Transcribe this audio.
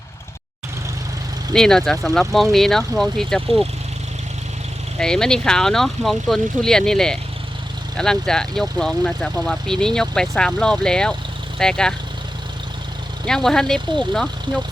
นี่เนาะจ้ะสำหรับมองนี้เนาะมองที่จะปลูก ไอ้มะนีขาวเนาะมองต้นทุเรียนนี่แหละ กำลังจะยกหลองนะจ๊ะเพราะว่าปีนี้ยกไป3 รอบแล้ว แต่กะ ยังบ่ทันได้ปลูกเนาะยก